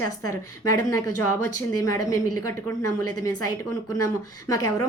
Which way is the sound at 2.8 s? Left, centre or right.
Left.